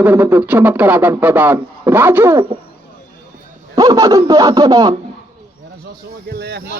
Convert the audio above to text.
মধ্যে চমৎকার আদান প্রদান। রাজু পূর্ব দিক দিয়ে আক্রমণ।